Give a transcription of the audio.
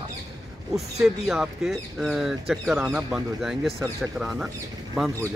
उससे भी आपके चक्कर आना बंद हो जाएंगे, सर चक्कर आना बंद हो जाएंगे।